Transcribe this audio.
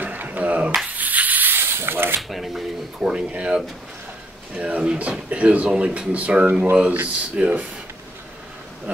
That last planning meeting that Corning had, and his only concern was if